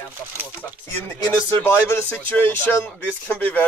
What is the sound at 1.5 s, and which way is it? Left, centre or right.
Speech, left.